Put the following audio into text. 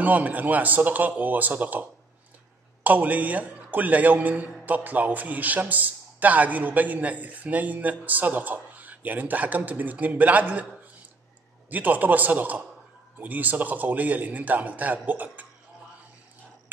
نوع من أنواع الصدقة وهو صدقة قولية، كل يوم تطلع فيه الشمس تعدل بين اثنين صدقة. يعني أنت حكمت بين اتنين بالعدل، دي تعتبر صدقة، ودي صدقة قولية لأن أنت عملتها ببقك.